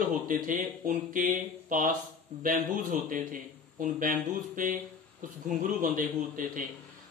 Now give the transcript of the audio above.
होते थे, उनके पास बैम्बूज होते थे, उन बैम्बूज पे कुछ घुंघरू बंधे हुए होते थे।